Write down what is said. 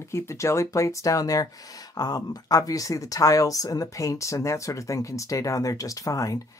Keep the Gelli plates down there. Obviously the tiles and the paints and that sort of thing can stay down there just fine.